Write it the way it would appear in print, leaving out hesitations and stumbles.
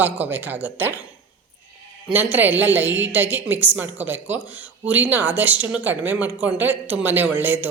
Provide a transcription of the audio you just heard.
ಹಾಕ್ಕೋಬೇಕಾಗುತ್ತೆ. ನಂತರ ಎಲ್ಲ ಲೈಟಾಗಿ ಮಿಕ್ಸ್ ಮಾಡ್ಕೋಬೇಕು. ಉರಿನ ಆದಷ್ಟು ಕಡಿಮೆ ಮಾಡಿಕೊಂಡ್ರೆ ತುಂಬಾ ಒಳ್ಳೆಯದು.